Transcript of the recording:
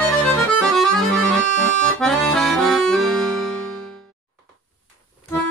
(no speech)